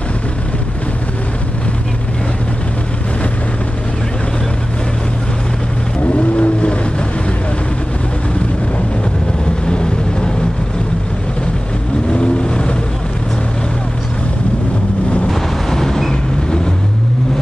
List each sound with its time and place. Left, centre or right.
6.3 s vehicle: left
9.7 s vehicle: left
12.1 s vehicle: left
15.2 s vehicle: centre